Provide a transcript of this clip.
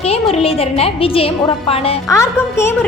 K മുരളീധരന് വിജയം ഉറപ്പാണ്. ആർക്കും കെ.